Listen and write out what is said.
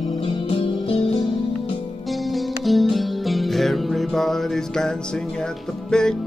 Everybody's glancing at the big